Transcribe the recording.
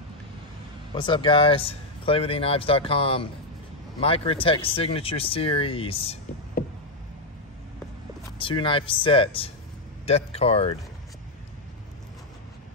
What's up, guys? Clay with eknives.com. Microtech Signature Series. Two knife set. Death card.